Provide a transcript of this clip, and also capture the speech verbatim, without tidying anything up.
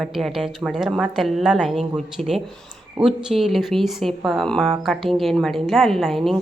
ಬಟ್ಟೆ ಅಟ್ಯಾಚ್ ಮಾಡಿದ್ರೆ ಮತ್ತೆಲ್ಲ ಲೈನಿಂಗ್ ಉಚ್ಚಿದೆ. ಉಚ್ಚಿ ಇಲ್ಲಿ ಫೀಸ್ ಶೇಪ್ ಮಾ ಕಟ್ಟಿಂಗ್ ಏನು ಮಾಡಿಲ್ಲ, ಅಲ್ಲಿ ಲೈನಿಂಗ್.